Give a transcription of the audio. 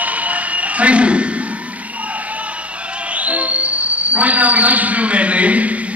Thank you. Right now we'd like to do a medley.